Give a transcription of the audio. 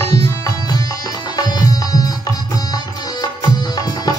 (no speech)